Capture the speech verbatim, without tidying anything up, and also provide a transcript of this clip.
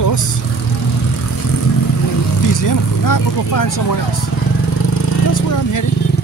Us. And if he's in, if not, we'll go find someone else. That's where I'm headed.